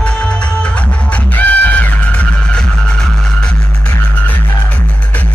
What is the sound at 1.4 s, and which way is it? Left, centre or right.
Music, centre.